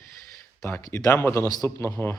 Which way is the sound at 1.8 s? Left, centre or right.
Left.